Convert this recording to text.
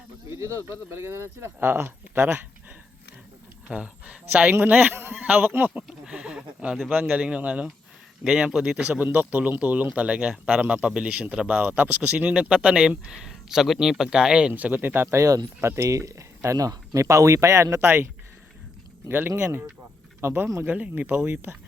Sige dito, balikan na natin sila. Oo, tara. Ah, sayang mo na yan. Hawak mo. Oh, di ba? Ang galing ng ano. Ganyan po dito sa bundok, tulong-tulong talaga para mapabilis yung trabaho. Tapos kung sino yung nagpatanim, sagot niya yung pagkain. Sagot ni tatay yun. Pati, ano, may pauwi pa yan, no tay? Galing yan eh. Aba, magaling. May pauwi pa.